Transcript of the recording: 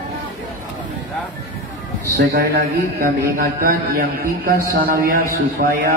Sekali lagi kami ingatkan yang tingkat sanawiyah supaya